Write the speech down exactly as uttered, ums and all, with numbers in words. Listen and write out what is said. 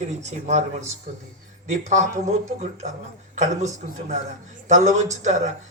అంగీకరించి మారు మనసు పొంది నీ పాపం ఒప్పుకుంటావా? కళ్ళు మూసుకుంటున్నారా? తల్ల వంచుతారా?